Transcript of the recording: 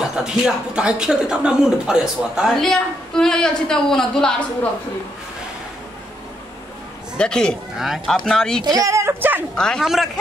त धिया पुता है खेलते तब ना मुंड फ्रेश होता है। ले तू आयल छी त वो ना दुलार से उड़ल थोड़ी। देखी अपना ई रे रे रुपचन हमरा।